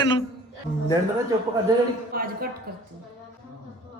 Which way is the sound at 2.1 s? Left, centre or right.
Right.